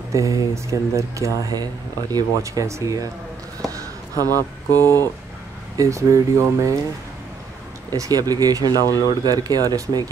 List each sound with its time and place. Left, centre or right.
0.1 s speech: right
1.6 s speech: right
3.6 s a sound: right
4.4 s speech: left
5.8 s speech: right
7.9 s speech: right